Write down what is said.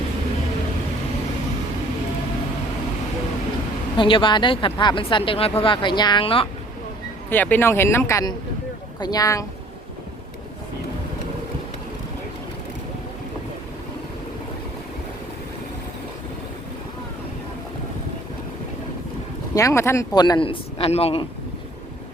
น้องอย่าว่าได้ขัดภาพมันสั่นจักหน่อยเพราะว่าข่อยยางเนาะ อยากไปน้องเห็นน้ำกัน ข่อยยาง ยังมาท่านผลอันมอง